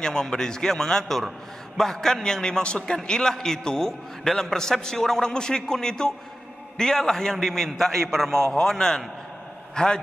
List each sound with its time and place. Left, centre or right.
0.0 s a man's voice: centre